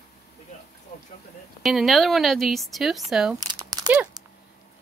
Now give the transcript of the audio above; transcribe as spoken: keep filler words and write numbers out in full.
And another one of these two, so yeah.